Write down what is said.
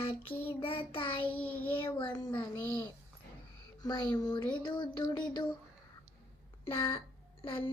ಸಾಕಿದ ತಾಯಿಗೆ ವಂದನೆ. ಮೈ ಮುರಿದು ದುಡಿದು ನನ್ನ.